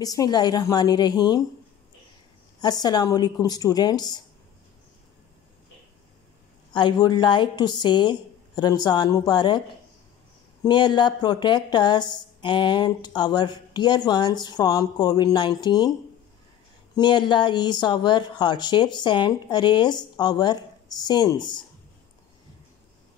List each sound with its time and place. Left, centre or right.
0.0 s a woman's voice: centre
2.6 s a woman's voice: centre
6.7 s a woman's voice: centre
10.6 s a woman's voice: centre
16.9 s a woman's voice: centre